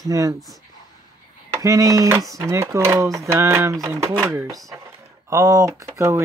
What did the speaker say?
Cents, pennies, nickels, dimes, and quarters all go